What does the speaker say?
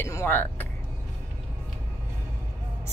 Didn't work.